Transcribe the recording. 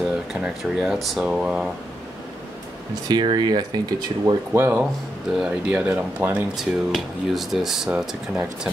connector yet, so in theory I think it should work well. The idea that I'm planning to use this to connect.